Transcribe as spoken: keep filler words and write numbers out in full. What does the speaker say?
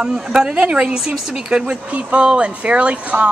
Um, but at any rate, he seems to be good with people and fairly calm.